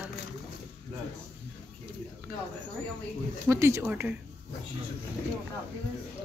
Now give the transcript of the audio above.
What did you order?